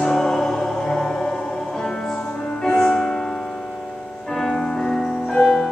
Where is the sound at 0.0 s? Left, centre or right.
Centre.